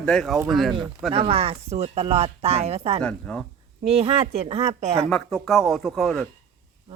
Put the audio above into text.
ได้เขาบ่เนี่ยน่ะ แต่ว่าสูตรตลอดตายว่าซั่น นั่นเนาะ มี57 58 คันมักตัวเก่าเอาตัวเก่าเด้อ